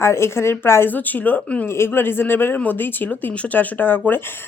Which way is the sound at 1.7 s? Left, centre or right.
Left.